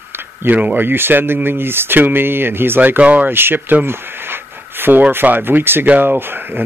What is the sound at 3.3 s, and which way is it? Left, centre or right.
Speech, right.